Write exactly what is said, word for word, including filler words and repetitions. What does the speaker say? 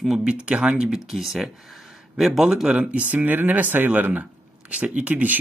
Mu bitki hangi bitki ise ve balıkların isimlerini ve sayılarını. İşte iki dişi.